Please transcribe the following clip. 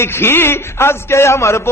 দেখি আজকে আমার।